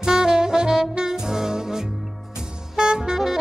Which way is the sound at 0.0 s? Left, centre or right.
Centre.